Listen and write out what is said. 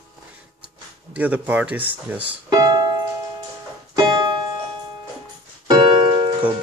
The other part is just go.